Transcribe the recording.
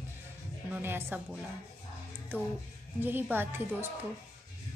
उन्होंने ऐसा बोला। तो यही बात थी दोस्तों।